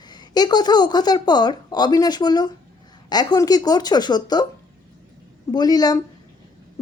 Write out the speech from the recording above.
এ কথা ও কথার পর অবিনাশ বলল, এখন কি করছো সত্য? বলিলাম,